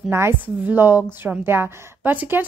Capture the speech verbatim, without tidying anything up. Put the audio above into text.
Nice vlogs from there. But you can't.